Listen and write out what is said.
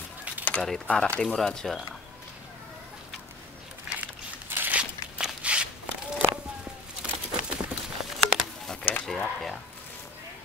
Dari arah timur aja. Oke, siap ya.